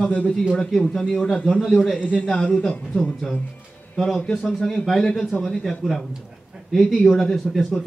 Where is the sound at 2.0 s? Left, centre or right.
Left.